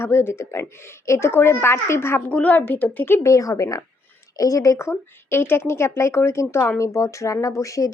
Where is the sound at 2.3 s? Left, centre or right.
Left.